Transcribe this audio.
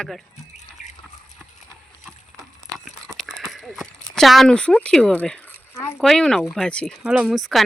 આગળ ચાનું શું થયું હવે? કયું ના ઊભા છે. હલો મુસ્કાન.